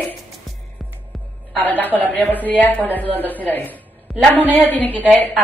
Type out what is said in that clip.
Arrancás con la primera posibilidad, después la segunda, tercera vez. La moneda tiene que caer.